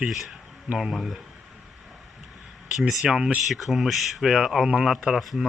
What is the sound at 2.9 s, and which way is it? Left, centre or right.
Speech, centre.